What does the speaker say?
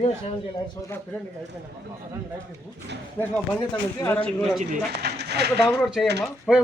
సేవం చేయాలి 5 సంవత్సరాల పీరియడ్ నీకు అయిపోయిందమ్మా. లైట్ ఇవ్వు. నెక్స్ట్ మా బండి నుంచి డామ్ రోడ్ చేయమ్మా. పోయి.